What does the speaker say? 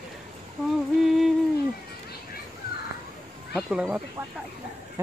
Ovi. Satu lewat.